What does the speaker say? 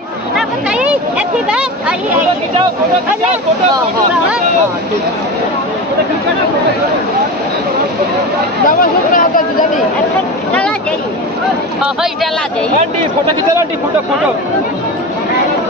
Aunty photo खींचा, aunty photo photo.